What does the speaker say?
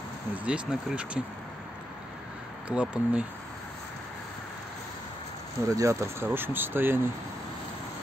Вот здесь на крышке клапанный. Радиатор в хорошем состоянии.